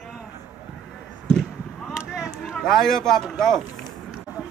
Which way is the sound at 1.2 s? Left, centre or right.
Centre.